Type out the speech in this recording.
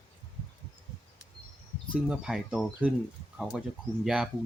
ซึ่งเมื่อไผ่โตขึ้นเขาก็จะคลุมหญ้าพวก